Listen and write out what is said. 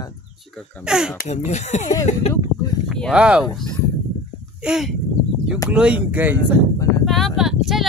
Shika kamera yako. Hey, we look good here. Wow. You glowing, guys. Papa, tell.